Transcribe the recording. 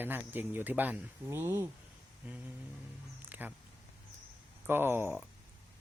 นาคจริงอยู่ที่บ้าน มี อืมครับ ก็